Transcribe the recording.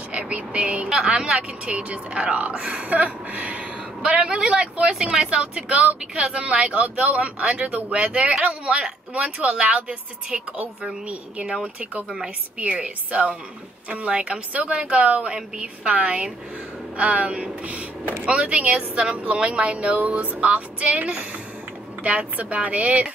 Everything. I'm not contagious at all. But I'm really like forcing myself to go because I'm like, although I'm under the weather, I don't want to allow this to take over me, you know, and take over my spirit. So I'm like, I'm still gonna go and be fine. Only thing is that I'm blowing my nose often. That's about it.